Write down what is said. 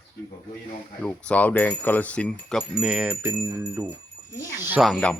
ลูกสาวแดงกาฬสินธุ์กับแม่เป็นลูกช้างดำ